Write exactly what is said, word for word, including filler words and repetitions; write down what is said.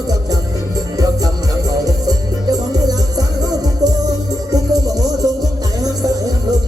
กับดำกับดำดำเขาสงเจ้าของผู้หลักสาวผู้โกงผู้โกงบอกว่าทงคงตายหักสลายน้ำลม.